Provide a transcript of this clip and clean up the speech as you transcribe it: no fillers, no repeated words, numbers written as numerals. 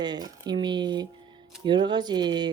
이미 여러 가지.